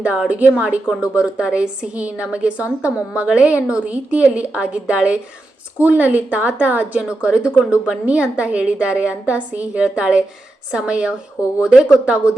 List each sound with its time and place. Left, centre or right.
0.3 s a woman's voice: right